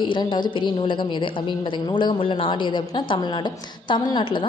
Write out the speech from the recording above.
இரண்டாவது பெரிய நூலகம் எது அப்படின்னு பார்த்தீங்கன்னா, நூலகம் உள்ள நாடு எது அப்படின்னா தமிழ்நாடு. தமிழ்நாட்டில் தான்.